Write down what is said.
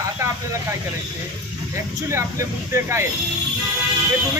आता आपल्याला काय करायचंय, ॲक्च्युली आपले मुद्दे काय आहेत हे तुम्ही.